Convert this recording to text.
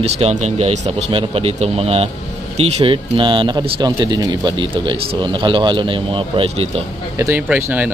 Discount yan guys. Tapos meron pa ditong mga t-shirt na naka-discounted din yung iba dito guys. So nakahalo-halo na yung mga price dito. Ito yung price na ngayon.